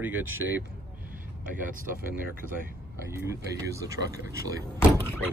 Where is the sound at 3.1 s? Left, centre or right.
Centre.